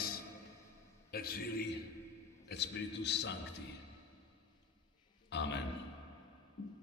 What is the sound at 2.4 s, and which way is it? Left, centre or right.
Speech, left.